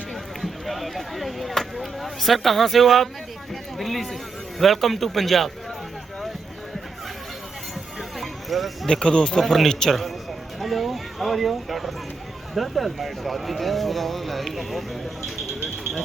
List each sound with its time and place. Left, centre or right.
0.1 s speech: centre
3.5 s a sound: centre
4.6 s speech: centre
8.2 s clip-clop: centre
8.9 s speech: left
9.4 s speech: centre
15.6 s a sound: centre